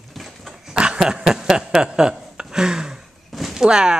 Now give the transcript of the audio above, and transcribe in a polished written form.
Wow.